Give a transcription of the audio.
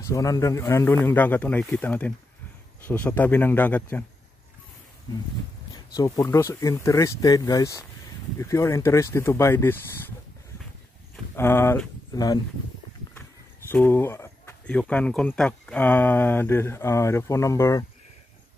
So nandun yung dagat, oh, nakikita natin. So sa tabi ng dagat yan. So for those interested, guys, if you are interested to buy this land, so you can contact the phone number.